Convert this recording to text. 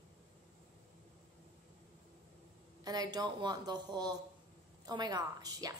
And I don't want the whole, oh my gosh, yes.